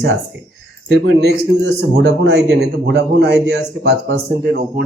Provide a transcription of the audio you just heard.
আজকে। এরপরে next news আসছে ভোডাফোন আইডিয়া নিয়ে। তো ভোডাফোন আইডিয়া আজকে 5%-এর ওপরে।